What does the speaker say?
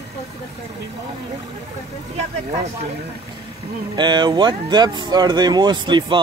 Close to the surface. Do you have a question? What depth are they mostly found?